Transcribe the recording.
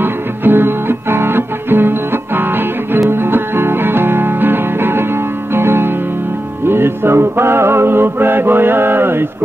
De São Paulo pra Goiás.